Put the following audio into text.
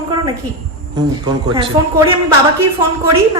করো নাকি? ফোন করছি। হ্যাঁ, ফোন করি, আমি বাবাকেই ফোন করি।